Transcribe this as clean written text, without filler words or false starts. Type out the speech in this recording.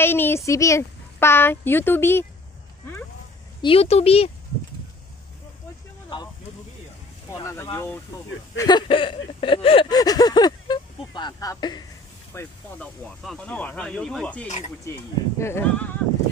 Ini 视频发 YouTube。YouTube。我听不懂。放那个 YouTube，不把它会放到网上去，放到网上你们介意不介意？嗯嗯。